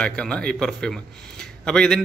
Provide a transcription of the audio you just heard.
എന്ന ഈ പെർഫ്യൂം. അപ്പോൾ ഇതിന്റെ